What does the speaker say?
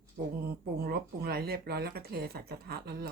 ปรุงรสปรุงอะไรเรียบร้อยแล้วก็เทใส่กระทะร้อนๆ